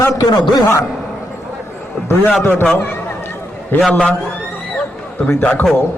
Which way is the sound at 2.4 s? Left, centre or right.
Left.